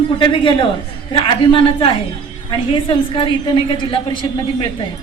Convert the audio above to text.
कुठे बी गेलो तर अभिमानाचं आहे आणि हे संस्कार इथं नाही का जिल्हा परिषदमध्ये मिळत आहे.